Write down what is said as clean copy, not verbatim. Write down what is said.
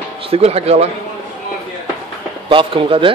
إيش تقول حق غلا؟ طافكم غدا؟